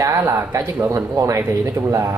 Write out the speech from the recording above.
Giá là cái chất lượng hình của con này thì nói chung là.